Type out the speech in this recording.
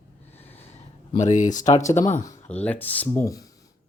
మరి స్టార్ట్ చేద్దామా? Let's move.